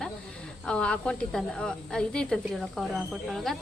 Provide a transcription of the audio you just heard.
Account ಇತ್ತಲ್ಲ, ಇದು ಐತಂತ್ರಿ ರೊಕ್ಕ ಅವ್ರ ಅಕೌಂಟ್ನೊಳಗೆ.